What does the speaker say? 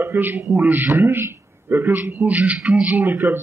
Akadosh Baruch Hu le juge, et Akadosh Baruch Hu juge toujours les quatre.